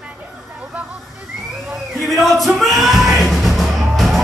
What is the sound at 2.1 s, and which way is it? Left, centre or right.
Music, centre.